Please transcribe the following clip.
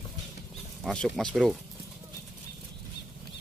Masuk Mas Bro.